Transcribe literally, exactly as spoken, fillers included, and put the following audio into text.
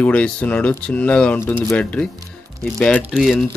కూడా ఇస్తున్నాడు. చిన్నగా ఉంటుంది బ్యాటరీ. ఈ బ్యాటరీ ఎంత.